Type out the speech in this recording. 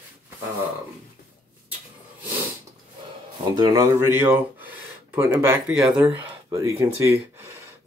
I'll do another video putting it back together, but you can see.